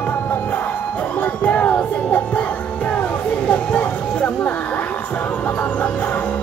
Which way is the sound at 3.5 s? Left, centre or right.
Left.